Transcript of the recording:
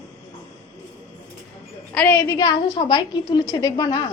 আরে এদিকে আসো সবাই, কি তুলেছে দেখবা না?